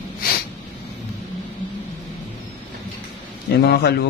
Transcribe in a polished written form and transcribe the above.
Yan mga kalug.